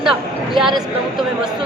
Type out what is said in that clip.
BRS ప్రభుత్వమే వస్తుంది.